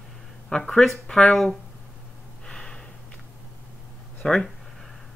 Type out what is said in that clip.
A crisp pale... Sorry.